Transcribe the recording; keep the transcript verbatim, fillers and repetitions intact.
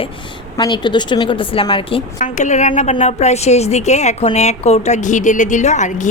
মানে একটু দুষ্টুমি করতেছিলাম আর কি। আঙ্কেলের রান্না বান্না প্রায় শেষ দিকে, এখন এক কৌটা ঘি ঢেলে দিল আর ঘি।